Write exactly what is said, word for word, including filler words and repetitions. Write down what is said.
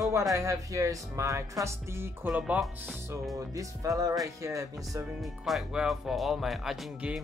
So what I have here is my trusty cooler box. So this fella right here has been serving me quite well for all my Ajin games.